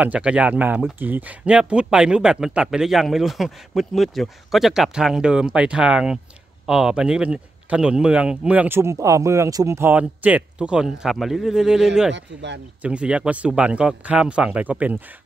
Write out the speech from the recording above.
ปั่นจักรยานมาเมื่อกี้เนี่ยพูดไปไม่รู้แบตมันตัดไปหรือยังไม่รู้ มืดๆอยู่ ก็จะกลับทางเดิมไปทาง อันนี้เป็นถนนเมืองชุมพร7ทุกคนขับมาเรื่อยๆ วัดสุบรรณ ถึงสี่แยกวัดสุบรรณก็ข้ามฝั่งไปก็เป็น